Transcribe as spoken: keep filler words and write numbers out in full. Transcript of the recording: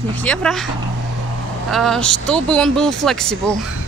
Евро, чтобы он был flexible.